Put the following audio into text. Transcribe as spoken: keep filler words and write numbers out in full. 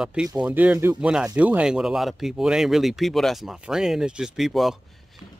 Of people. And then do when I do hang with a lot of people, it ain't really people that's my friend. It's just people